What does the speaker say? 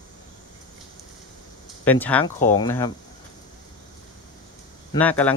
เป็นช้างโขงนะครับ หน้ากำลัง